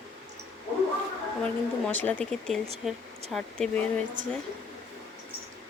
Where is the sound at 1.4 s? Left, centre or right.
Centre.